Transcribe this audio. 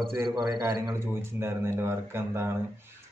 കുറച്ച് പേര് കുറേ കാര്യങ്ങൾ ചോദിച്ചിട്ടുണ്ടായിരുന്നു, എന്റെ വർക്ക് എന്താണ്,